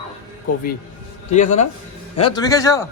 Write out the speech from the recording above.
Coffee, ঠিক আছে না? হ্যাঁ, তুমি খাইছো?